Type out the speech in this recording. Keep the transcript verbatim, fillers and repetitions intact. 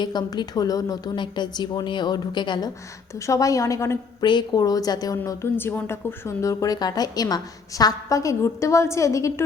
Complete হলো, নতুন একটা জীবনে ও ঢুকে গেল। তো সবাই অনেক অনেক প্রে করো যাতে ওর নতুন জীবনটা খুব সুন্দর করে কাটায়। এমা সাত পাকে ঘুরতে বলছে, এদিকে একটু।